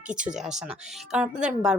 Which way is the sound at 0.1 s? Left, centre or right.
Right.